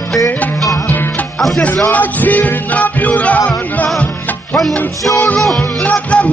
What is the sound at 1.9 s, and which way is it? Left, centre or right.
Music, left.